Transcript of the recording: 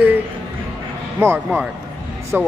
Mark. So.